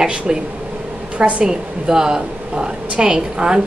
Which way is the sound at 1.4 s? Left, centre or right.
Centre.